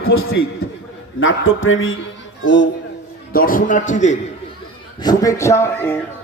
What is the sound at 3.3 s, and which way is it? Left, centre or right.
Speech, left.